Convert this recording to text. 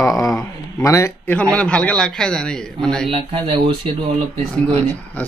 মানে এইখন মানে ভালকৈ লাগ খাই যায় নেকি? মানে লাগ খাই যায়, OCটো অলপ পেষ্টিং কৰি দিয়ে।